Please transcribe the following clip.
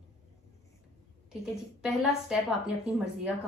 ठीक है जी, पहला स्टेप आपने अपनी मर्जी का।